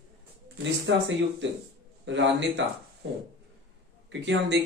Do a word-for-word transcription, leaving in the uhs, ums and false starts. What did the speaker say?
निष्ठा से युक्त राजनेता हो, क्योंकि हम देख।